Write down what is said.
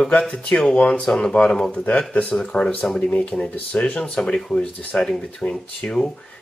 We've got the Two of Wands on the bottom of the deck. This is a card of somebody making a decision, somebody who is deciding between two.